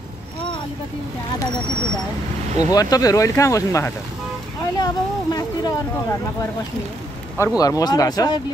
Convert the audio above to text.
अलिकति आधा जति डुबायो। ओहो, अनि तपाईँहरू अहिले कहाँ बस्नु भएको छ? अहिले अब माथितिर अर्को घरमा गएर बस्ने हो। अर्को घरमा बस्नु भएको छ?